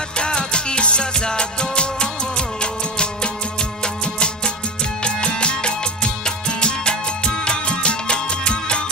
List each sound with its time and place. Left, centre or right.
0.2 s music: left